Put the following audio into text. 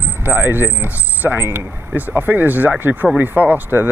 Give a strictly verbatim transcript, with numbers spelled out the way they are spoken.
That is insane. This, I think this is actually probably faster